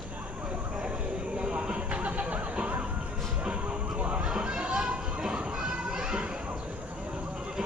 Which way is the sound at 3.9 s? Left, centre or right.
Right.